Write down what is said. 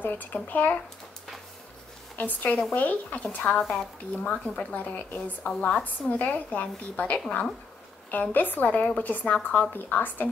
To compare, and straight away I can tell that the Mockingbird leather is a lot smoother than the Buttered Rum. And this leather, which is now called the Austin